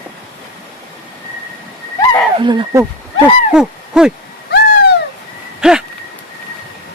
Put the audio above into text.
Hala, wow, hoy. Hala.